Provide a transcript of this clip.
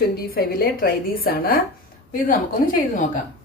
25 try these ആണ്. ഇത് നമുക്കൊന്ന് ചെയ്ത് നോക്കാം.